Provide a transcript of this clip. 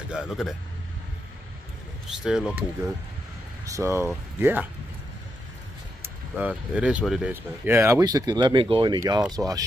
Guy, look at that. Still looking good. So yeah, but it is what it is, man. Yeah, I wish they could let me go in the yard so I